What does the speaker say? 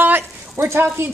We're talking.